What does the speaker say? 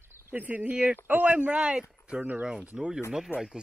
It's in here. Oh, I'm right. Turn around. No, you're not right, because